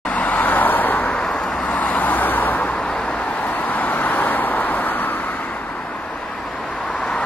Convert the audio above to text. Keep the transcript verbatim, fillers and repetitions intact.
(no speech)